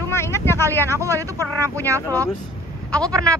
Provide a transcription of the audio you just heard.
Rumah, ingat ya kalian, aku waktu itu pernah punya vlog. Aku pernah.